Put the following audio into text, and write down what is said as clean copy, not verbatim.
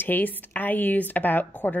Taste, I used about quarter